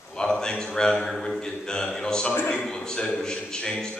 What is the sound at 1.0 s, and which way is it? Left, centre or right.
Speech, centre.